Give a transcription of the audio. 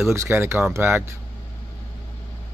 It looks kind of compact.